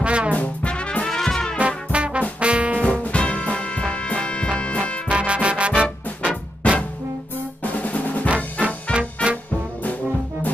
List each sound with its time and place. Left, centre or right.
0.0 s brass instrument: right
0.7 s brass instrument: left
1.0 s music: centre
1.9 s trombone: right
2.8 s music: left
5.0 s music: right
6.6 s music: left
7.6 s drum: left
8.9 s music: right